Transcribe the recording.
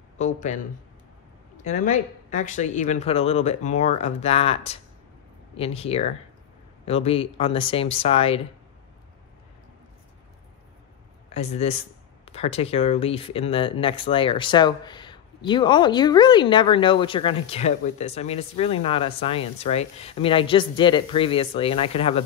open. And I might actually even put a little bit more of that in here. It'll be on the same side as this particular leaf in the next layer. So you really never know what you're going to get with this. I mean, it's really not a science, right? I mean, I just did it previously and I could have a